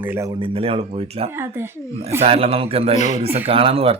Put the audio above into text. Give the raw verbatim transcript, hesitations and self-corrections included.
കഴിയില്ല. അതുകൊണ്ട് ഇന്നലെ ഞങ്ങൾ പോയിട്ടില്ല. അതെ. സാരല്ല, നമുക്ക് എന്തായാലും ഒരു ദിവസം കാണാന്ന് പറഞ്ഞു.